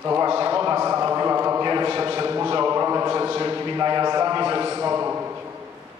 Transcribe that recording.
To właśnie ona stanowiła to pierwsze przedmurze obrony przed wszelkimi najazdami ze wschodu.